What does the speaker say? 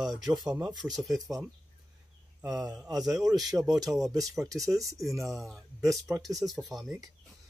Joe Farmer, Fruits of Faith Farm. As I always share about our best practices in best practices for farming.